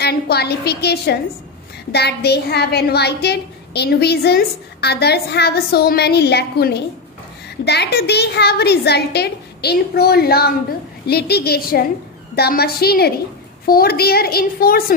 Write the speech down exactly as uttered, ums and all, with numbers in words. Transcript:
And qualifications that they have invited invasions, others have so many lacunae that they have resulted in prolonged litigation. The machinery for their enforcement.